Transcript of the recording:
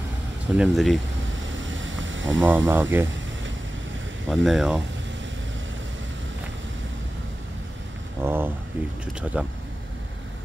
손님들이 어마어마하게 많네요. 이 주차장.